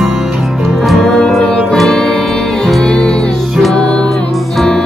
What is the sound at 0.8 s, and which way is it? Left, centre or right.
Music, centre.